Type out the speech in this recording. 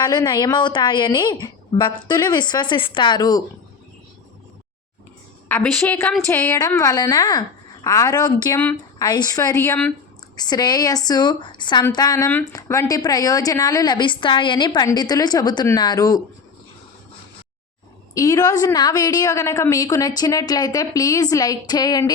నయమవుతాయని భక్తులు విశ్వసిస్తారు. అభిషేకం చేయడం వలన ఆరోగ్యం, ఐశ్వర్యం, శ్రేయస్సు, సంతానం వంటి ప్రయోజనాలు లభిస్తాయని పండితులు చెబుతున్నారు. ఈరోజు నా వీడియో కనుక మీకు నచ్చినట్లయితే ప్లీజ్ లైక్ చేయండి.